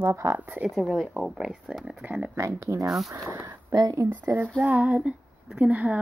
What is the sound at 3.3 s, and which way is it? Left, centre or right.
Speech, right.